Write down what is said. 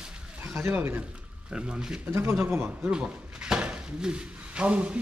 다 가져가 그냥. 얼마인데? 아, 잠깐만, 잠깐만. 여러분. 이게 다음.